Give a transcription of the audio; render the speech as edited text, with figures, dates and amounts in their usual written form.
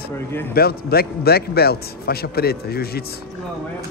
Por quê? Belt, black belt, faixa preta, jiu-jitsu. Não, é.